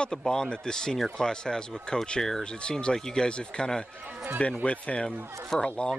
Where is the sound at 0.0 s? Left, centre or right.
Centre.